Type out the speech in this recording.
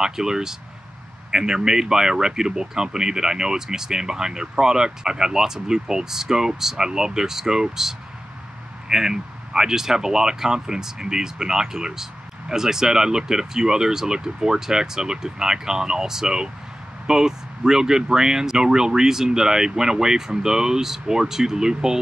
Binoculars, and they're made by a reputable company that I know is going to stand behind their product. I've had lots of Leupold scopes. I love their scopes, and I just have a lot of confidence in these binoculars. As I said, I looked at a few others. I looked at Vortex, I looked at Nikon also. Both real good brands. No real reason that I went away from those or to the Leupold.